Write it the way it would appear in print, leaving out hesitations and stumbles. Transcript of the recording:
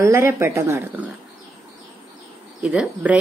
വളരെ പെട്ടെന്ന് നടക്കുന്നതാണ്. ഇത്.